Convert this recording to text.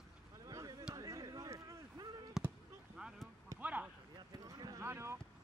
Claro. Por fuera. Claro.